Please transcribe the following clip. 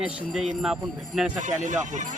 शिंदे यांना आपण भेटण्यासाठी आलेलो आहोत.